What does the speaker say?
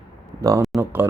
Dağınık.